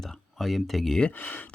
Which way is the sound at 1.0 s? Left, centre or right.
Left.